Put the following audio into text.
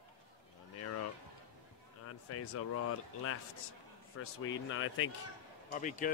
Nero and Faisal Rod left for Sweden, and I think probably good.